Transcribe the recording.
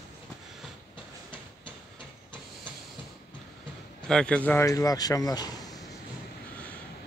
Herkese hayırlı akşamlar.